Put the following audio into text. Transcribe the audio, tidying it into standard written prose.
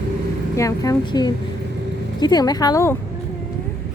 ยามค่ำคืน คิดถึงไหมคะลูก?